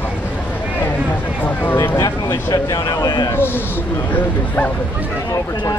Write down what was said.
They've definitely shut down LAX. Over towards